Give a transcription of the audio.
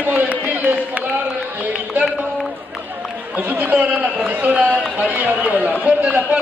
Desfile escolar interno, con su tutora, la profesora María Viola. Fuerte la palma.